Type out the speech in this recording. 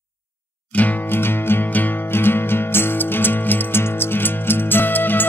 (no speech)